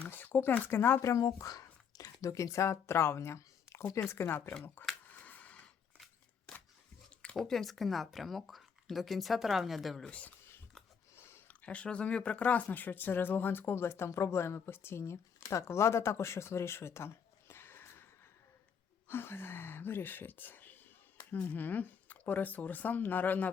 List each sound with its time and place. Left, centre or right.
0.1 s speech: left
1.1 s a sound: left
2.2 s speech: left
5.0 s a sound: left
7.3 s speech: centre
10.1 s speech: centre
11.4 s speech: centre; by 17.1 s left
17.5 s a sound: left
19.0 s speech: left